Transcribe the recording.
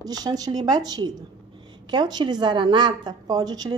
De chantilly batido. Quer utilizar a nata? Pode utilizar.